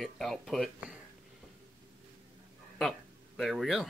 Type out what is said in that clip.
Output. Oh, there we go.